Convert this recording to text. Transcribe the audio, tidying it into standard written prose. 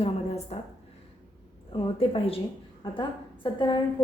घरामध्ये असतात, ते पाहिजे. आता सत्यनारायण.